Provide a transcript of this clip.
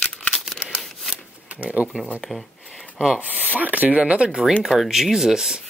Let me open it like a... Oh, fuck, dude. Another green card. Jesus.